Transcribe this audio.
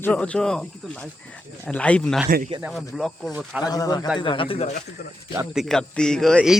চ চ, লাইভ না, এখানে আমরা ব্লগ করবো সারা জীবন থাকবে। কার্তিক কার্তিক এই।